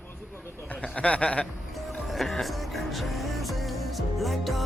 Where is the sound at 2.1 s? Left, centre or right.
Centre.